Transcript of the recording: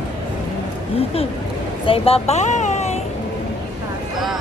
Say bye-bye.